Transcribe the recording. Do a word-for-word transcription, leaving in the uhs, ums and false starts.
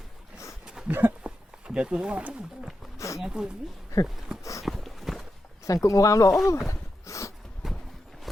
Jatuh seorang tu. Tak ingat aku lagi. Sangkut orang pula.